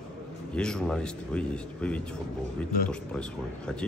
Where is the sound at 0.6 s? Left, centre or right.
Centre.